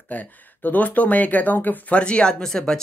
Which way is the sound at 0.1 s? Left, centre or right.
Left.